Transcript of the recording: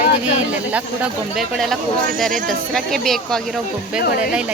ಇದೀವಿ. ಇಲ್ಲೆಲ್ಲ ಕೂಡ ಗೊಂಬೆಗಳೆಲ್ಲ ಕೂರಿಸಿದ್ದಾರೆ. ದಸರಾಕ್ಕೆ ಬೇಕಾಗಿರೋ ಗೊಂಬೆಗಳೆಲ್ಲ ಇಲ್ಲಿ.